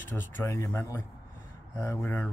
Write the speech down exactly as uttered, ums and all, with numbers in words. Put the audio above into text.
Does drain you mentally. Uh, we're in a